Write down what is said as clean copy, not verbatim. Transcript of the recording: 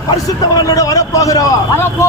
பரிசுத்தவானோட வரப்போகிறார்.